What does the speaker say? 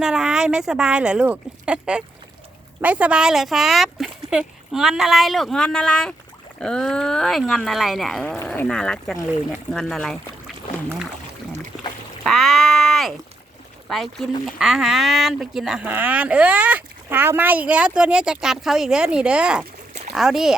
อะไรไม่สบายเหรอลูก ไม่สบายเหรอครับ งอนอะไรลูกงอนอะไร เอ้ยงอนอะไรเนี่ยเอ้ยน่ารักจังเลยเนี่ยงอนอะไรเห็นไหมน่ะนั่น ไป ไปกินอาหารไปกินอาหาร เออข่าวมาอีกแล้วตัวเนี้ยจะกัดเขาอีกแล้วนี่เด้อเอาดิ